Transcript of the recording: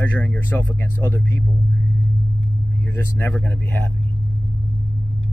Measuring yourself against other people, you're just never going to be happy.